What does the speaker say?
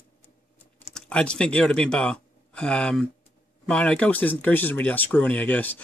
I just think it would have been better. I know Ghost isn't really that screwy, I guess.